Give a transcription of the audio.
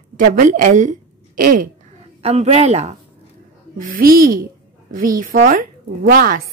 L L A, umbrella. V, V for vase.